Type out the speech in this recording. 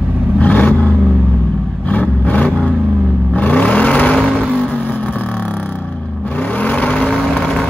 (no speech)